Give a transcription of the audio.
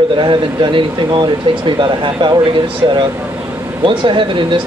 That I haven't done anything on. It takes me about a half hour to get it set up. Once I have it in this